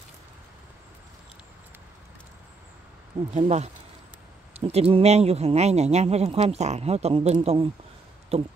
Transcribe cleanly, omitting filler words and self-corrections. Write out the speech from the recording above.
เห็นบ่ มันจะมีแมงอยู่ข้างในเนี่ย ยามเฮาทำความสะอาด เฮาต้องเบิ่งตรง